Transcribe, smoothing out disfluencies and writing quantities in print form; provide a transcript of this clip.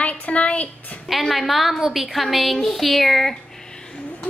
Tonight, and my mom will be coming here.